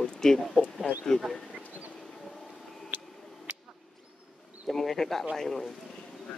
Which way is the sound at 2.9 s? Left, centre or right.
Right.